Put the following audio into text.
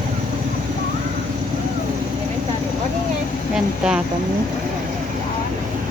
แว่นตาก็มี